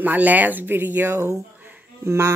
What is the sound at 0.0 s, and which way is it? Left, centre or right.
Speech, right.